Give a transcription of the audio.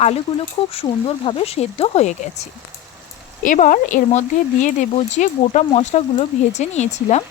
আলুগুলো খুব সুন্দরভাবে সেদ্ধ হয়ে গেছে। এবার এর মধ্যে দিয়ে দেব যে গোটা মশলাগুলো ভেজে নিয়েছিলাম।